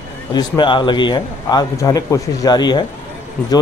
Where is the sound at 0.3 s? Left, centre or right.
Centre.